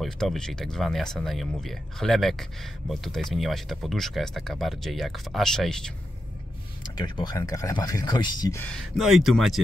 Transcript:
Liftowy, czyli tak zwany, ja sam na nią mówię, chlebek, bo tutaj zmieniła się ta poduszka, jest taka bardziej jak w A6, jakiegoś bochenka chleba wielkości. No i tu macie